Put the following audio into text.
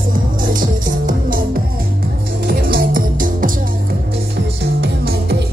A whole lot of chips in my bag. Don't forget my dip. Watch how I flip this bitch and my dick.